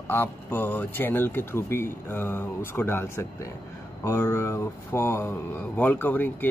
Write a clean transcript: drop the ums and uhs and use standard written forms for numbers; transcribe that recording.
आप चैनल के थ्रू भी उसको डाल सकते हैं। और वॉल कवरिंग के।